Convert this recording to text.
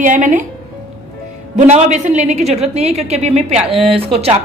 लिया है मैंने। भुना हुआ बेसन लेने की जरूरत नहीं है क्योंकि अभी हमें इसको चाप।